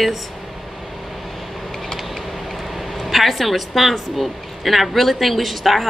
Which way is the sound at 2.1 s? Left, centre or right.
Centre.